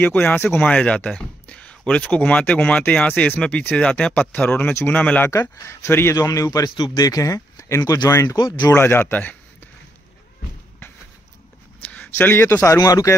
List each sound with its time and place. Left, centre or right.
0.0 s speech: left
5.3 s speech: left
6.1 s speech: left
8.7 s speech: left
11.8 s speech: left
12.7 s speech: left